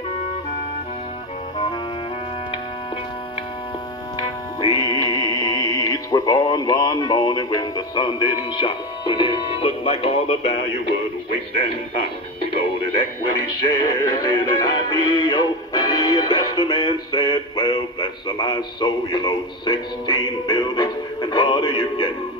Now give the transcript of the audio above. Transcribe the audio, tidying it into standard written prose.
REITs were born one morning when the sun didn't shine, when it looked like all the value would waste and time. We loaded equity shares in an IPO, and the investor man said, well, bless my soul, you load 16 buildings, and what do you get?